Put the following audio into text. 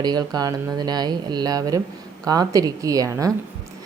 കാണുന്നതിനായി എല്ലാവരും കാത്തിരിക്കുകയാണ്.